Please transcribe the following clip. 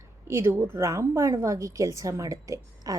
ಇದು ರಾಮಬಾಣವಾಗಿ ಕೆಲಸ ಮಾಡುತ್ತೆ.